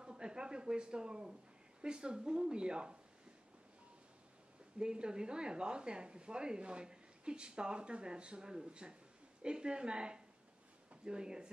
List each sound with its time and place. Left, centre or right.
0.0 s speech: centre
4.7 s speech: right